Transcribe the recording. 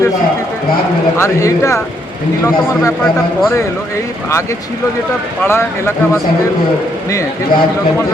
স্মৃতিতে। আর এইটা তিলোত্তমার ব্যাপারটা পরে এলো, এই আগে ছিল যেটা পাড়া এলাকাবাসীদের নিয়ে, কিন্তু তিলোত্তমার।